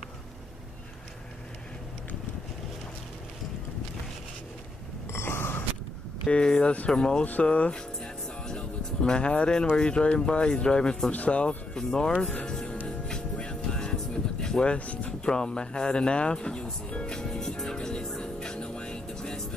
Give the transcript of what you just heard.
Hey, that's Hermosa. Manhattan, where you driving by? He's driving from south to north, west from Manhattan Ave.